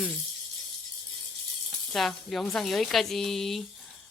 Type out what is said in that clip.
자, 우리 영상 여기까지.